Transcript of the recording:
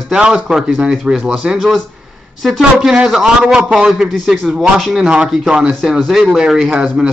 Dallas. Clarky's 93 has Los Angeles. Satokin has Ottawa. Paulie 56 has Washington. Hockey Con has San Jose. Larry has Minnesota.